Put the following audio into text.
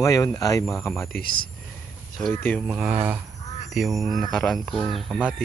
Ngayon ay mga kamatis. So ito yung nakaraan kong kamatis.